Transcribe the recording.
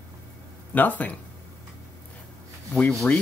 Nothing. We